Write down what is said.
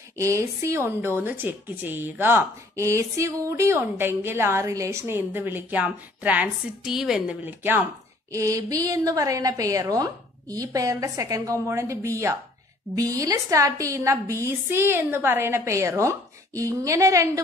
AC ഉണ്ടോന്ന് check ചെയ്യുക. AC കൂടി ഉണ്ടെങ്കിൽ ആ റിലേഷനെ എന്ത് വിളിക്കാം? ട്രാൻസിറ്റീവ് എന്ന് വിളിക്കാം. AB എന്ന് പറയുന്ന പെയറും ഈ പെയറിന്റെ second component B ആ, ബിയിൽ സ്റ്റാർട്ട് ചെയ്യുന്ന BC എന്ന് പറയുന്ന പെയറും ഇങ്ങനെ രണ്ട്.